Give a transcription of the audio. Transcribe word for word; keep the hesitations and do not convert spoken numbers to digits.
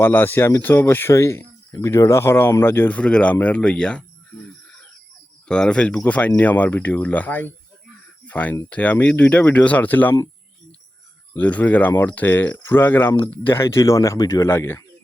ভালো আছি। আমি তো অবশ্যই ভিডিওটা করা আমরা জয়পুর গ্রামের লইয়া, কারণ ফেসবুকে ফাইন নি আমার ভিডিওগুলা। পাই। ফাইন। তে আমি দুইটা ভিডিও ছাড়ছিলাম জয়পুর গ্রামের, তে পুরা গ্রাম দেখাইছিল, অনেক ভিডিও লাগে।